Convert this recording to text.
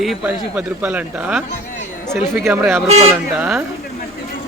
మనిషికి 10 రూపాయలంట, selfie camera 50 రూపాయలంట.